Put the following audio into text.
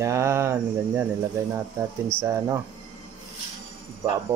Yan, ganyan. Ilagay natin sa ano, ibabaw.